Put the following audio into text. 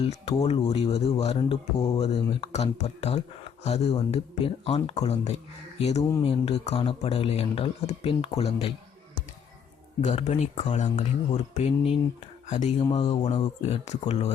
தோல் உரிவது, வறண்டு போவது காணப்பட்டால் அது ஆண் குழந்தை. எதுவும் என்று காணப்படவில்லை என்றால் அது பெண் குழந்தை. கர்ப்பிணி காலங்களில் ஒரு பெண்ணின் அதிகமாக உணவு எடுத்துக்கொள்வது.